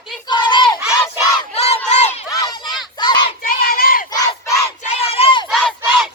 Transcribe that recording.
తీసుకోవాలి. Action. Suspend చేయాలి. Suspend చేయాలి. సస్పెండ్.